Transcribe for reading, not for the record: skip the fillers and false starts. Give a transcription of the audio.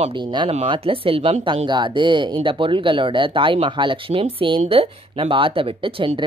அப்படின்னா நம்ம ஆற்றுல செல்வம் தங்காது. இந்த பொருள்களோட தாய் மகாலட்சுமியும் சேர்ந்து நம்ம ஆற்றை விட்டு சென்று